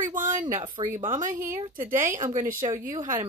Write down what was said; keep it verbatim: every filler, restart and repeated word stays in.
Everyone, Nut Free Mama here. Today I'm going to show you how to